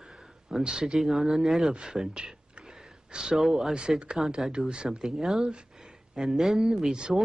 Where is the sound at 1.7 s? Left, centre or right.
Centre.